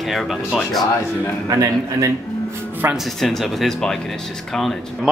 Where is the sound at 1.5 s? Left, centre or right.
Right.